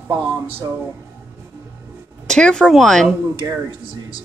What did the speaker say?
Bomb, so 2 for 1. Lou Gehrig's disease.